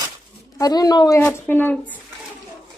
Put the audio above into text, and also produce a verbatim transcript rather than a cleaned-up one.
I didn't know we had peanuts.